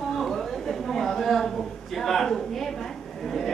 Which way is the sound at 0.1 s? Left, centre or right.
Centre.